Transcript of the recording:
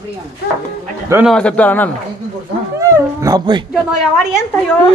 ¿Dónde va a aceptar a Nano? No, pues. Yo no soy avarienta, yo.